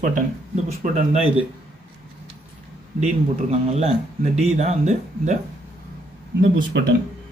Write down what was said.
Button. இந்த push button தான் இது. டின்னு போட்டிருக்காங்கல்ல, இந்த டி தான் வந்து இந்த புஷ் பட்டன்.